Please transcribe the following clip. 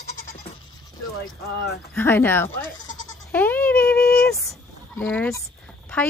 They're like, I know. What? Hey, babies. There's